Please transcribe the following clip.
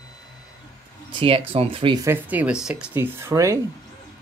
TX on 350 was 63.